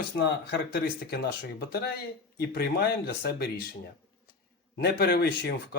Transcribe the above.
На характеристики нашої батареї і приймаємо для себе рішення. Не перевищуємо.